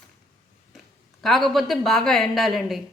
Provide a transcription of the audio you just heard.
కాకపోతే బాగా ఎండాలండి.